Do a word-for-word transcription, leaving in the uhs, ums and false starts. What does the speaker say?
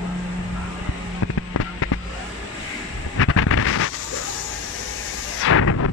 (no speech)